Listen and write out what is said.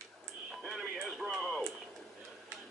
Enemy has Bravo.